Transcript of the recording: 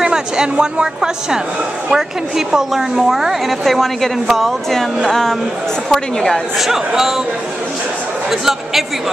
Very much. And one more question. Where can people learn more, and if they want to get involved in supporting you guys? Sure. Well, we'd love everyone.